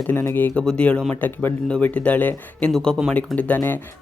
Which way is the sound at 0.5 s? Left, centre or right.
Centre.